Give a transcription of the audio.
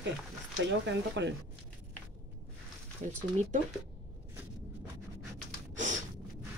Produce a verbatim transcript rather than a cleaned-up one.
Estoy ahogando con el, el zumito.